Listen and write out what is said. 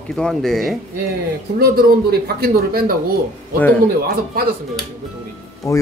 같기도 한데. 예, 굴러 들어온 돌이 박힌 돌을 뺀다고 어떤 놈이 와서 빠졌습니다. 지금 그 돌이.